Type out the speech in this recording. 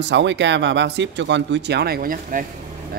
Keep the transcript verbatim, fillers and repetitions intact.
sáu mươi k và bao ship cho con túi chéo này các bác nhá. Đây. Đấy.